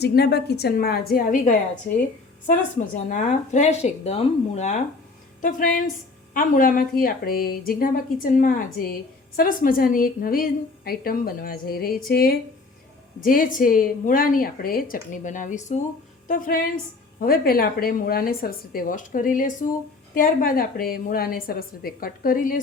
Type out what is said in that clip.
જિજ્ઞાબા કિચનમાં આજે આવી ગયા છે સરસ મજાના ફ્રેશ એકદમ મૂળા. તો ફ્રેન્ડ્સ, આ મૂળામાંથી આપણે જિજ્ઞાબા કિચનમાં આજે સરસ મજાની એક નવી આઈટમ બનવા જઈ રહી છે, જે છે મૂળાની આપણે ચટણી બનાવીશું. તો ફ્રેન્ડ્સ, હવે પહેલાં આપણે મૂળાને સરસ રીતે વોશ કરી લેશું, ત્યારબાદ આપણે મૂળાને સરસ રીતે કટ કરી લેશું.